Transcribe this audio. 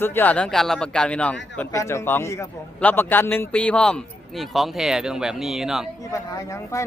สุดยอดทั้งการรับประกันพี่น้องเพิ่นเป็นเจ้าของ ครับผม รับประกัน1 ปีพร้อม นี่ของแท้เป็นแบบนี้พี่น้อง มีปัญหาหยังไฟ